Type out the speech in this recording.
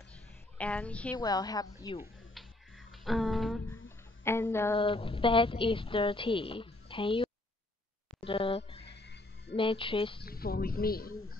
And he will help you. And the bed is dirty. Can you the mattress for me?